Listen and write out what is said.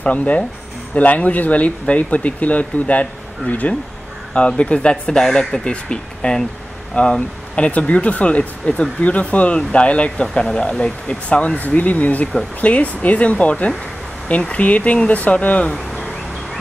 From there. The language is very, very particular to that region because that's the dialect that they speak, and it's a beautiful dialect of Kannada. Like, it sounds really musical. Place is important in creating the sort of